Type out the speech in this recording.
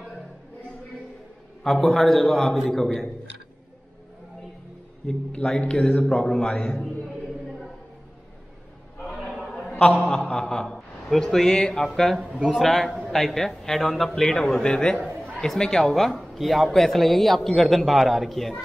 आपको हर जगह आप ही दिखोगे। ये लाइट की वजह से प्रॉब्लम आ रही है। हा हा हा हा। दोस्तों ये आपका दूसरा टाइप है, head on the plate बोलते थे। इसमें क्या होगा कि आपको ऐसा लगेगा कि आपकी गर्दन बाहर आ रखी है।